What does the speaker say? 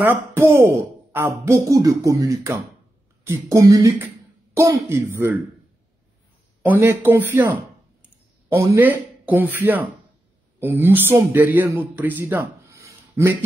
Rapport à beaucoup de communicants qui communiquent comme ils veulent, on est confiant. On est confiant. Nous sommes derrière notre président. Mais